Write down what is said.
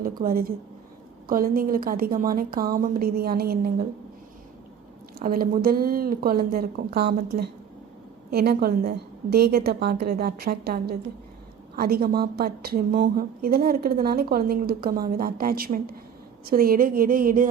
வருது. குழந்தைங்களுக்கு அதிகமான காமம் ரீதியான எண்ணங்கள். அதில் முதல் குழந்தை இருக்கும் காமத்தில். என்ன குழந்தை? தேகத்தை பார்க்குறது, அட்ராக்ட் ஆகுறது, அதிகமாக பற்று, மோகம், இதெல்லாம் இருக்கிறதுனால குழந்தைங்க துக்கமாகுது, அட்டாச்மெண்ட். ஸோ இதை எடு எடு எடு.